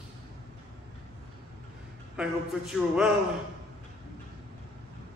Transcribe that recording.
I hope that you are well.